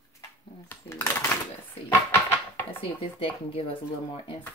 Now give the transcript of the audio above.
Let's see, let's see, let's see. Let's see if this deck can give us a little more insight.